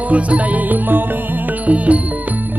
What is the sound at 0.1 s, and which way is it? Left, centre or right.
Music, right.